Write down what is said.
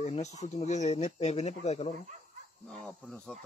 En estos últimos días, en época de calor, ¿no? No, pues nosotros.